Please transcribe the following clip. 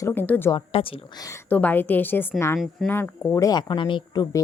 কিন্তু জ্বরটা ছিল। তো বাড়িতে এসে স্নান টান করে এখন আমি একটু।